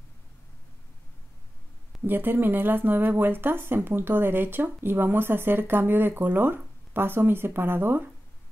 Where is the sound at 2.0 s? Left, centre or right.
Right.